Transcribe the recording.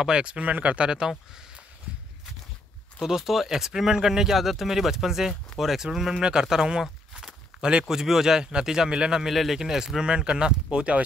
पर एक्सपेरिमेंट करता रहता हूँ। तो दोस्तों एक्सपेरिमेंट करने की आदत तो मेरी बचपन से, और एक्सपेरिमेंट मैं करता रहूँगा, भले कुछ भी हो जाए, नतीजा मिले ना मिले, लेकिन एक्सपेरिमेंट करना बहुत ही आवश्यक।